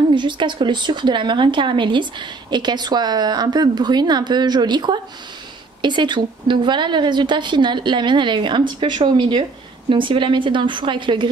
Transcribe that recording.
Jusqu'à ce que le sucre de la meringue caramélise et qu'elle soit un peu brune, un peu jolie quoi. Et c'est tout. Donc voilà le résultat final. La mienne elle a eu un petit peu chaud au milieu. Donc si vous la mettez dans le four avec le